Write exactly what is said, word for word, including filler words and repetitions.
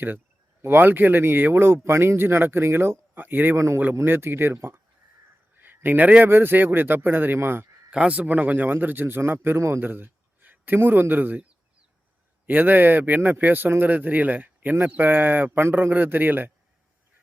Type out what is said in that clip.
உங்கள் வாழ்க்கையில் நீங்கள் எவ்வளவு பணிஞ்சு நடக்கிறீங்களோ இறைவன் உங்களை முன்னேற்றிக்கிட்டே இருப்பான். நீங்கள் நிறைய பேர் செய்யக்கூடிய தப்பு என்ன தெரியுமா? காசு பணம் கொஞ்சம் வந்துருச்சுன்னு சொன்னால் பெருமை வந்துடுது, திமிர் வந்துடுது. எதை என்ன பேசணுங்கிறது தெரியலை, என்ன ப பண்ணுறோங்கிறது தெரியலை.